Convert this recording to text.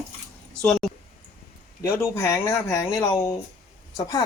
ส่วน เดี๋ยวดูแผงนะครับแผงนี่เรา สภาพ